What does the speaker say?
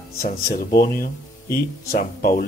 San Cerbonio y San